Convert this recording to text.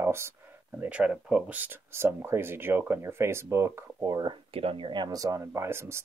House and they try to post some crazy joke on your Facebook or get on your Amazon and buy some